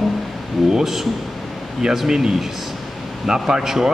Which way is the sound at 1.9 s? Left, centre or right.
Centre.